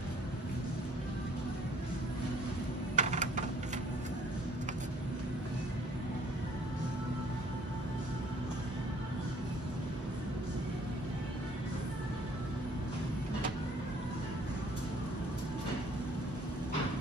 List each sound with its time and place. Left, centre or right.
3.0 s typing: centre